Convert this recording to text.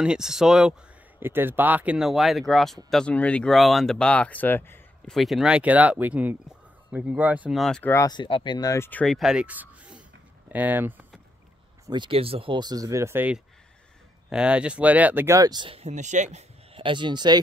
Hits the soil, if there's bark in the way, the grass doesn't really grow under bark. So if we can rake it up, we can grow some nice grass up in those tree paddocks, which gives the horses a bit of feed. Just let out the goats and the sheep. As you can see,